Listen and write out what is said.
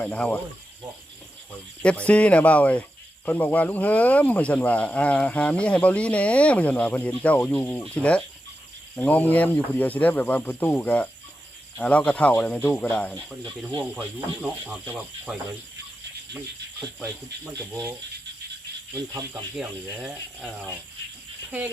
นะเฮาอะ โอ้ย บอกข่อย FC นะบ่าวเอ้ย เพิ่นบอกว่าลุงเฮิม เพิ่นซั่นว่า หาเมียให้บ่าวลีแหน่ เพิ่นซั่นว่า เพิ่นเห็นเจ้าอยู่ที่แหละ งอมแงมอยู่ผู้เดียวสิได้ แบบว่าประตูก็ ลาวก็เฒ่าแล้ว แม่ตู้ก็ได้ เพิ่นก็เป็นห่วงข่อยอยู่เนาะ หากแต่ว่าข่อยก็ มันคิดไปคิดมันก็บ่ มันคำกำแก้วนี่แหละ แพง